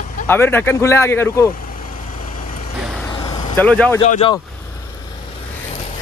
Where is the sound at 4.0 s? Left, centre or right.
Centre.